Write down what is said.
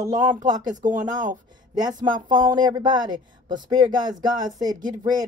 Alarm clock is going off. That's my phone, everybody. But Spirit Guides, God said, get ready.